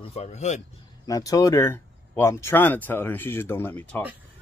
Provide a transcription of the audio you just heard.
Fiber hood. And I told her, well, I'm trying to tell her, and she just don't let me talk.